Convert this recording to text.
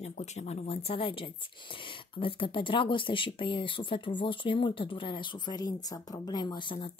Cu cineva nu vă înțelegeți. Vedeți că pe dragoste și pe sufletul vostru e multă durere, suferință, problemă, sănătate.